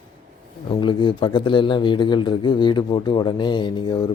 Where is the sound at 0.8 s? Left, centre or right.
Centre.